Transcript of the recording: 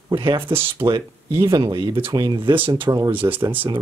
would have to split evenly between this internal resistance and the